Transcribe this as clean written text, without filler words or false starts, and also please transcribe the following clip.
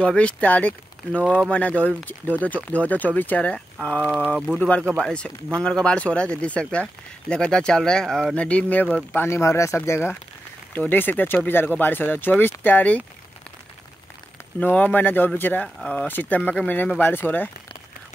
24 तारीख 9 महीना 2024 चल रहा है और बुधवार को बारिश, मंगल को बारिश हो रहा है, तो देख सकते हैं लगातार चल रहा है और नदी में पानी भर रहा है सब जगह। तो देख सकते हैं 24 तारीख को बारिश हो रहा है। 24 तारीख 9 महीना 2024 रहा है और सितंबर के महीने में बारिश हो रहा है।